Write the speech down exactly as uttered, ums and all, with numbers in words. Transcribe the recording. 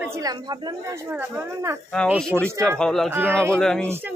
ভাবলাম যে আসবো না, ভাবলাম না। হ্যাঁ, ওর শরীরটা ভালো লাগছিল না বলে আমি।